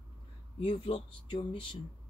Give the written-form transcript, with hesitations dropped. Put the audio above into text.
You've lost your mission.